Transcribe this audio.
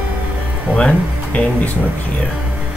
1 and this node here.